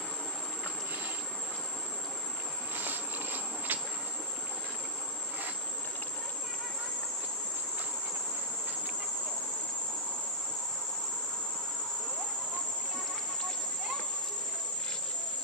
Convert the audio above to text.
(no speech)